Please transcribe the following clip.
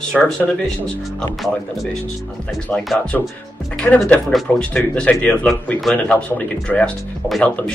Service innovations and product innovations and things like that. So a kind of a different approach to this idea of, look, we go in and help somebody get dressed, or we help them.